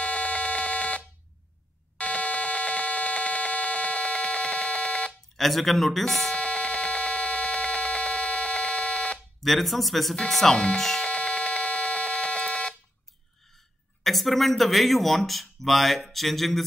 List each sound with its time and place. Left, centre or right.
0.0 s buzzer: left
2.0 s a sound: left
5.4 s speech: centre
6.3 s a sound: left
9.4 s speech: centre
11.1 s buzzer: left
14.0 s a woman's voice: centre